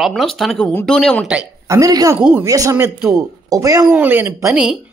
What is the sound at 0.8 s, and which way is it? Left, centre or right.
Speech, centre.